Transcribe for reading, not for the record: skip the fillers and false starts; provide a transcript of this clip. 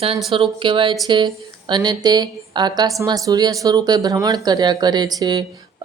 સ્વરૂપ કહેવાય છે અને તે આકાશમાં સૂર્ય સ્વરૂપે ભ્રમણ કર્યા કરે છે.